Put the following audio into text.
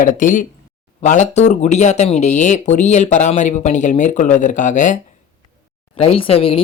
இடத்தில் வளத்தூர் குடியாத்தம் இடையே பொறியியல் பராமரிப்பு பணிகள் மேற்கொள்வதற்காக ரயில் சேவைகளில்.